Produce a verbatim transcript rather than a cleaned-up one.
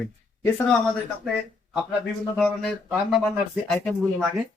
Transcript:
এছাড়াও আমাদের কাছে আপনার বিভিন্ন ধরনের রান্না বান্নার যে আইটেম গুলো লাগে।